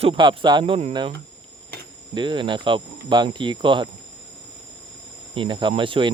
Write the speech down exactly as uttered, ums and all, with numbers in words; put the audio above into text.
สุภาพสานนท์นะ เด้อนะครับ บางทีก็ นี่นะครับมาช่วย